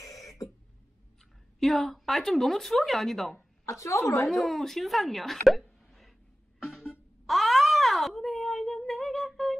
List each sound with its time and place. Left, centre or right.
1.6 s speech: centre
3.3 s a woman's voice: left
4.3 s speech: centre
5.9 s a sound: centre